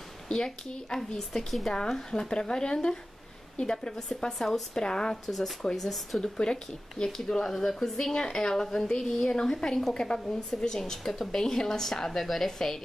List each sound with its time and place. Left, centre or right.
0.3 s speech: left
1.3 s speech: centre
1.7 s a woman's voice: centre
4.7 s a woman's voice: centre
5.2 s a woman's voice: centre
6.2 s a woman's voice: centre